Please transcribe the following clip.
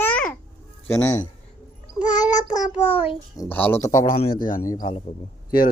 কেনে? ভালো পাপড়। ভালো তো পাপড়, আমি তো জানি ভালো পাবো। কে?